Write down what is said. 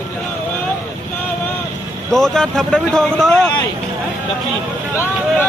दो चार थप्पड़े भी ठोक दो।